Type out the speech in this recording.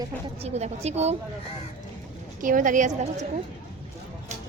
এখানকার চিকু দেখো, চিকু কীভাবে দাঁড়িয়ে আছে দেখো চিকু।